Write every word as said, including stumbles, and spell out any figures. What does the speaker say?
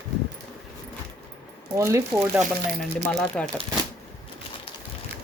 Only four double nine అండి మలా cotton.